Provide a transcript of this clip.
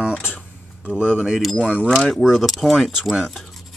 The 1181 right where the points went.